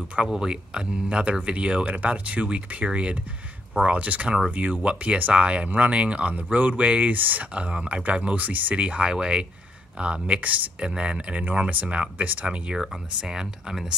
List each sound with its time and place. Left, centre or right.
0.1 s speech: centre